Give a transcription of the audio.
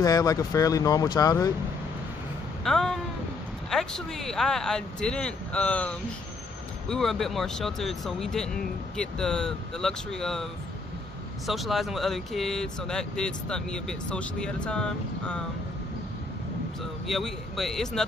Had like a fairly normal childhood? Actually, I didn't. We were a bit more sheltered, so we didn't get the luxury of socializing with other kids, so that did stunt me a bit socially at a time. So yeah, but it's nothing.